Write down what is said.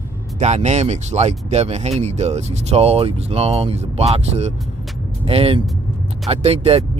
dynamics like Devin Haney does. He's tall, he was long, he's a boxer. And I think that,